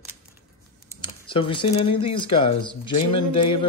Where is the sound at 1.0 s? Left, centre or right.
Centre.